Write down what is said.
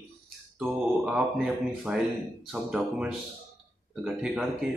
तो आपने अपनी फ़ाइल सब डॉक्यूमेंट्स इकट्ठे करके।